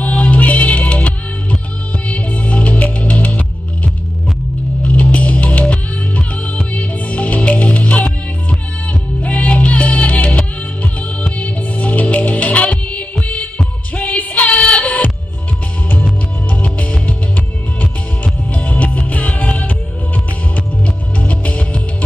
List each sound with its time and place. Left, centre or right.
0.0 s music: left